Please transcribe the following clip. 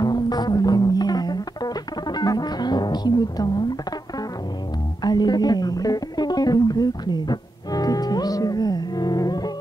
Sans lumière, la crainte qui me donne à l'éveil une boucle de tes cheveux.